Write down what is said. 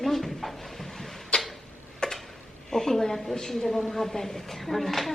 Okula yaklaşınca bana haber et. Ara.